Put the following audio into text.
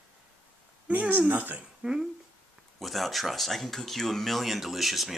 means nothing without trust. I can cook you a million delicious meals.